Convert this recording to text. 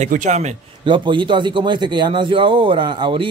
Escúchame, los pollitos así como este que ya nació ahora, ahorita.